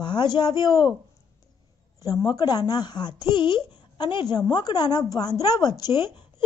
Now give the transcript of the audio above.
અવાજ આવ્યો. રમકડાના હાથી અને રમકડાના વાંદરા વચ્ચે.